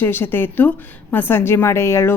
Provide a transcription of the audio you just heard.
ವಿಶೇಷತೆ ಇತ್ತು. ಮತ್ತು ಸಂಜೆ ಮಾಡಿ ಎಳ್ಳು.